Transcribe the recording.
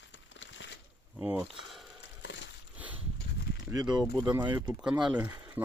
От. Відео буде на YouTube каналі.